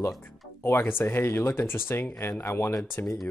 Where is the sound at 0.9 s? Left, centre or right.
Left.